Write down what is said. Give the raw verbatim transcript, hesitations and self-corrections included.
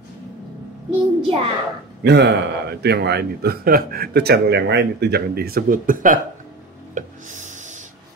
Ninja. Nah, itu yang lain itu. Itu channel yang lain itu, jangan disebut.